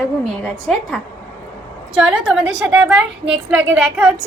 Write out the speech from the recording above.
ঘুমিয়ে গেছে, থাক। চলো তোমাদের সাথে আবার নেক্সট ব্লগে দেখা হচ্ছে।